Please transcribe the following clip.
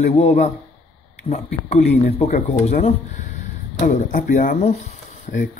Uova, ma piccoline, poca cosa, no? Allora, apriamo, ecco.